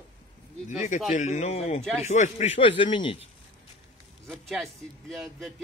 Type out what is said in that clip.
Двигатель, ну, пришлось заменить. Запчасти для.